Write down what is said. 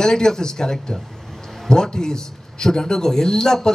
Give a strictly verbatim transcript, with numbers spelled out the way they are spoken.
Reality of his character, what is should undergo ಎಲ್ಲ.